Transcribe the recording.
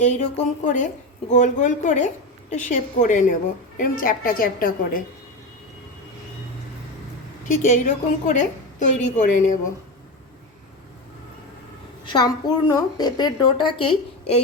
এইরকম করে গোল গোল করে একটা শেপ করে নেব, এরকম চ্যাপটা চ্যাপটা করে, ঠিক এইরকম করে তৈরি করে নেব। সম্পূর্ণ পেঁপের ডোটাকেই এই।